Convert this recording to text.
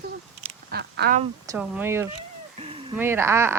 આમ જો મયુર, મયુર આ.